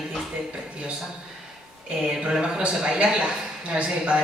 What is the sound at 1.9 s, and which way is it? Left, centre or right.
A woman's voice, right.